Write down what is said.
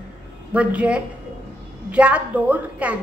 म्हणजे ज्या दोन.